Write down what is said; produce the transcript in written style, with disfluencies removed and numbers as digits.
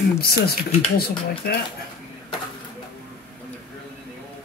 I'm obsessive compulsive like that.